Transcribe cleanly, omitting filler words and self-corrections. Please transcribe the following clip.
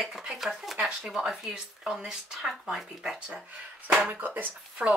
Thicker paper. I think actually what I've used on this tag might be better. So then we've got this floral.